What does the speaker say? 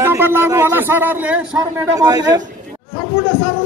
Number लाउनु होला सरहरूले, सर म्याडमहरूले। सम्पूर्ण सर।